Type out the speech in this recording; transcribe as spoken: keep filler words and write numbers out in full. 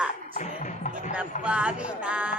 இந்த பாவி நான்.